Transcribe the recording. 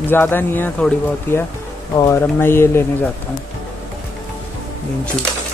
ज़्यादा नहीं है, थोड़ी बहुत ही है। और अब मैं ये लेने जाता हूँ मेन चीज़।